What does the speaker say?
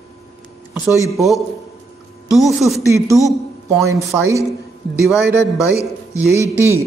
So இப்போது 252.5 divided by 80.